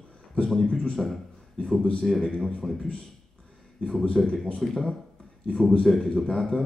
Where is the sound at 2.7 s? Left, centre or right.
Left.